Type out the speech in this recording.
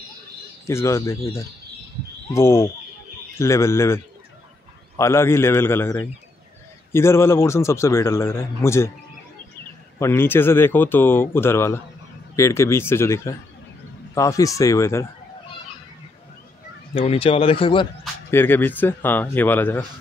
इस बार देखो इधर वो लेवल अलग ही लेवल का लग रहा है। इधर वाला पोर्शन सबसे बेटर लग रहा है मुझे। और नीचे से देखो तो उधर वाला पेड़ के बीच से जो दिख रहा है काफ़ी सही वेदर। देखो नीचे वाला देखो एक बार पेड़ के बीच से, हाँ ये वाला जगह।